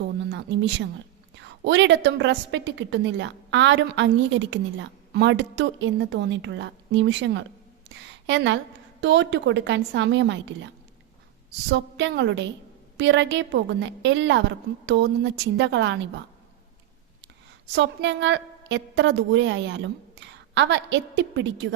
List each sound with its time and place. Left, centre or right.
0.3 s a woman's voice: right
11.7 s a woman's voice: right
17.7 s a woman's voice: right